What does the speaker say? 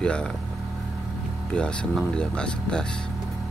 Biar seneng dia, nggak stres.